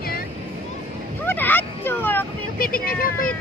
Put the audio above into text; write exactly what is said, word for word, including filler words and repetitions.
Udah hancur. Kepitingnya siapa itu?